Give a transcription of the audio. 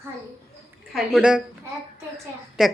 खाली. कुठं? त्या.